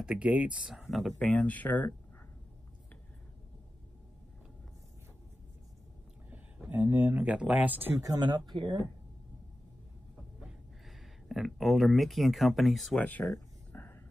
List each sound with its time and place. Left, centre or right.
0.0 s speech: centre
0.8 s speech: centre
1.2 s speech: centre
6.3 s speech: right
8.0 s speech: right
10.4 s speech: centre
13.0 s speech: centre
13.7 s a sound: left